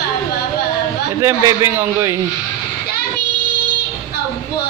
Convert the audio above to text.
Ito yung bebeng unggoy. Abo.